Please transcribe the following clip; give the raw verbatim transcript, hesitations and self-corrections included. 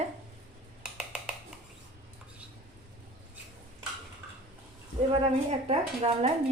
এবার আমি একটা গামলায়।